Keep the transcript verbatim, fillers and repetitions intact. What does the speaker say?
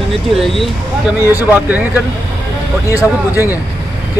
रणनीति रहेगी कि हम ये से बात करेंगे कल और ये सबको पूछेंगे। कि।